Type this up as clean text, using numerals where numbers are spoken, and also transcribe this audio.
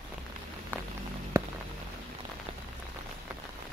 (no speech)